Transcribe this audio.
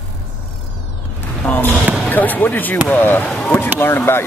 Coach, what did you learn about